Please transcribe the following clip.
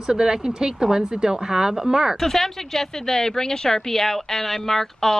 So that I can take the ones that don't have a mark. So Sam suggested that I bring a Sharpie out and I mark all